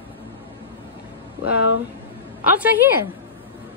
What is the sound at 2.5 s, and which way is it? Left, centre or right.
Speech, centre.